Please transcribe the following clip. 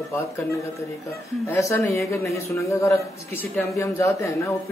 बात करने का तरीका ऐसा नहीं है कि नहीं सुनेंगे। अगर किसी टाइम भी हम जाते हैं ना।